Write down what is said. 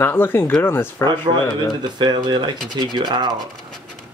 Not looking good on this first row. I brought you into the family and I can take you out.